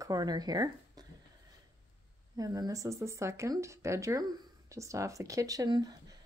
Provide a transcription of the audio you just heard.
Corner here. And then this is the second bedroom, just off the kitchen.